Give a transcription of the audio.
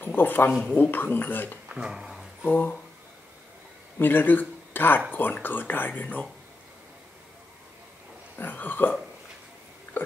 ผมก็ฟังหูผึ่งเลย โอ้ มีระลึกชาติก่อนเกิดได้ด้วยเนาะ เขาก็